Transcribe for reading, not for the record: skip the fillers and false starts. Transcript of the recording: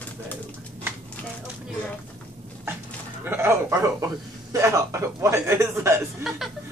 Vogue. Okay, open your mouth. Oh, yeah, what is this?